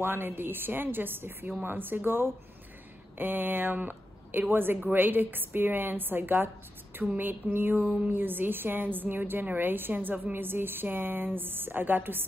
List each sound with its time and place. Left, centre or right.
0.0 s a woman's voice: right
7.2 s a sound: right
7.8 s a woman's voice: right